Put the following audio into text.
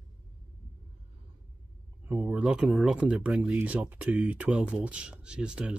And we're looking to bring these up to 12 volts. See, it's down